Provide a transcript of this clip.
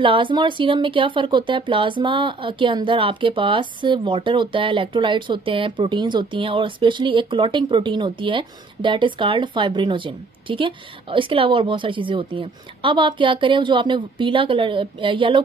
Plasma और serum में क्या फ़र्क होता है? प्लाज्मा के अंदर आपके पास वाटर होता है, इलेक्ट्रोलाइट्स होते हैं, प्रोटीन्स होती हैं और स्पेशली एक क्लॉटिंग प्रोटीन होती है that is called fibrinogen, ठीक है। इसके अलावा और बहुत सारी चीज़ें होती हैं। अब आप क्या करें, जो आपने पीला कलर, येलो